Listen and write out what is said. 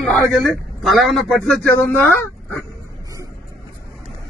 నాలుగెళ్ళి తల ఏమన్నా పట్టి వచ్చేది ఉందా?